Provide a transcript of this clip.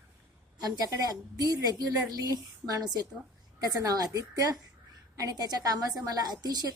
आमच्याकडे अगदी रेग्युलरली माणूस येतो, त्याचं नाव आदित्य आणि त्याच्या कामाचं मला अतिशय.